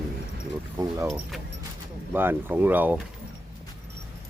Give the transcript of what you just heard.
รถของเรา บ้านของเรา